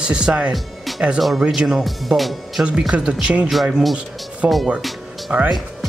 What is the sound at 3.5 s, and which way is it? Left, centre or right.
Speech, centre.